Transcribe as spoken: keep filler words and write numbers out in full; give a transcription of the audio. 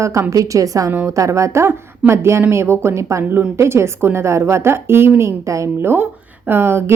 Complete చేశాను. తర్వాత మధ్యాహ్నం ఏవో కొన్ని పనులు ఉంటే చేసుకున్న తర్వాత ఈవినింగ్ టైంలో.